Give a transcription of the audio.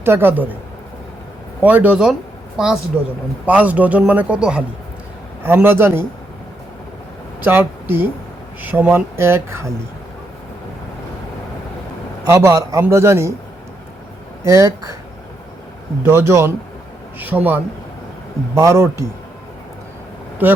টাকা দরে। কয় dozen? 5 dozen. 5 dozen মানে কত হালি? আমরা জানি 4টি সমান 1 হালি। আবার আমরা জানি 1 ডজন সমান 12টি। তো।